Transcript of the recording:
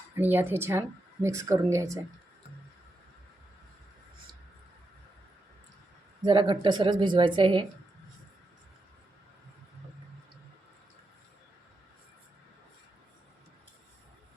आणि यात हे छान मिक्स करून घ्यायचं आहे. जरा घट्टसरच भिजवायचं आहे हे.